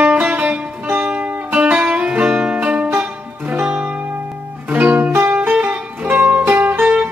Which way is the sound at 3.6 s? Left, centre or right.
Right.